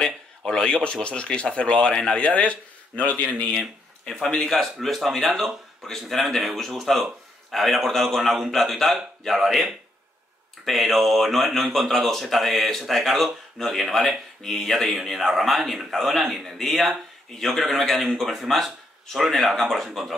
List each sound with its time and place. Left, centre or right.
0.5 s speech: centre
3.5 s speech: centre
10.6 s speech: centre